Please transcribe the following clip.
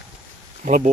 നമ്മളെ.